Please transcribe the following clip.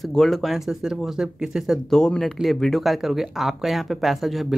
Gold coin से सिर्फ और सिर्फ किसी से 2 मिनट के लिए वीडियो कॉल करोगे, आपका यहाँ पे पैसा जो है।